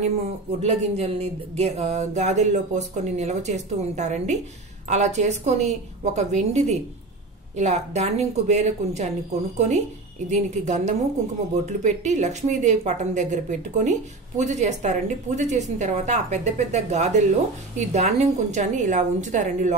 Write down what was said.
వడ్ల గింజల్ని గాదెల్లో పోసుకొని నిల్వ చేస్తూ ఉంటారండి. అలా చేసుకొని ఒక వెండిది ఇలా ధాన్యం కుబేర కుంచాన్ని కొనుక్కొని దీనికి గంధము కుంకుమ బొట్లు పెట్టి లక్ష్మీదేవి పటం దగ్గర పెట్టుకొని పూజ చేస్తారండి. పూజ చేసిన తర్వాత ఆ పెద్ద పెద్ద గాదెల్లో ఈ ధాన్యం కుంచాన్ని ఇలా ఉంచుతారండి.